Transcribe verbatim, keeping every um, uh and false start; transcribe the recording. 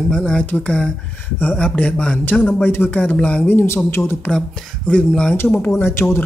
បានអាចធ្វើការ update បានអញ្ចឹងដើម្បីធ្វើការដំឡើងវាខ្ញុំសូមចូលទៅប្រាប់វាដំឡើងអញ្ចឹងបងប្អូនអាចចូលទៅ។